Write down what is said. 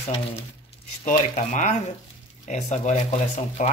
Histórica Marvel. Essa agora é a coleção clássica.